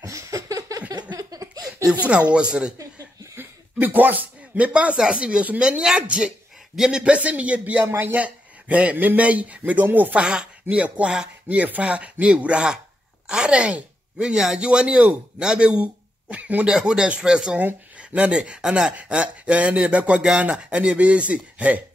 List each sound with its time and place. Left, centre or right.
0.0 s a sound: right
2.0 s speech: right
3.8 s speech: right; by 7.2 s centre
7.2 s a man's voice: right
10.2 s speech: centre
15.3 s a sound: centre
16.6 s speech: centre